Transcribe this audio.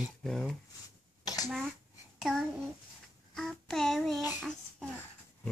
No. Ma, T, A, P, W, A, C.